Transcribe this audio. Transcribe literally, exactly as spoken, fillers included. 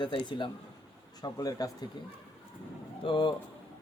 চাইছিলাম সকলের কাছ থেকে। তো।